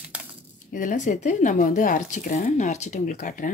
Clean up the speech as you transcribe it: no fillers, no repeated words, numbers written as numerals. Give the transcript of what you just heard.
இதெல்லாம் சேர்த்து நம்ம வந்து அரைச்சிக்கிறேன். நான் அரைச்சிட்டு உங்களுக்கு காட்டுறேன்.